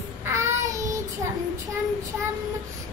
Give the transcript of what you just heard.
आई छम छम छम।